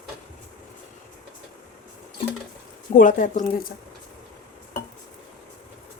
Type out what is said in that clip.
गोळा तयार करून घ्यायचा.